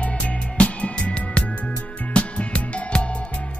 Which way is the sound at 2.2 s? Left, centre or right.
Left.